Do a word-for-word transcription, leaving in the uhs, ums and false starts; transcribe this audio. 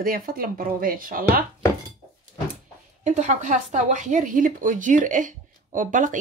Fadlan baroobe, insha Allah. Inta waxaa ku haystaa wax yar hilib oo jiir ah oo balaq.